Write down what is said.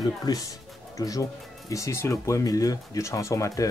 Le plus, toujours ici sur le point milieu du transformateur.